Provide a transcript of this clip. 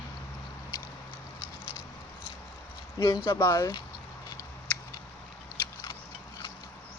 เย็นสบาย